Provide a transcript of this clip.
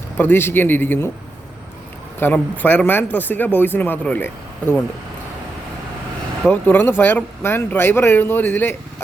പ്രതീക്ഷിക്കേണ്ടിയിരിക്കുന്നു. കാരണം ഫയർമാൻ തസ്തിക ബോയ്സിന് മാത്രമല്ലേ, അതുകൊണ്ട്. അപ്പോൾ തുടർന്ന് ഫയർമാൻ ഡ്രൈവർ എഴുതുന്നവർ ഇതിലെ.